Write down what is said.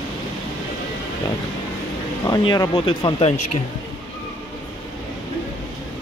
Так. Они работают, фонтанчики.